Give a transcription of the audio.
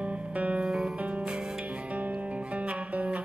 (no speech)